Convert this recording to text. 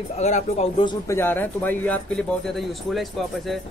अगर आप लोग आउटडोर शूट पे जा रहे हैं तो भाई ये आपके लिए बहुत ज़्यादा यूजफुल है। इसको आप ऐसे